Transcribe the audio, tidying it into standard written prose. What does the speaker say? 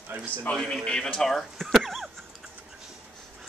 Oh, you mean Avatar?